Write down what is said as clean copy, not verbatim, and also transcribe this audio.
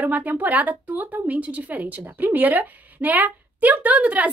Uma temporada totalmente diferente da primeira, né? Tentando trazer